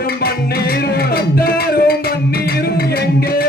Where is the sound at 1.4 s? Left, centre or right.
Left.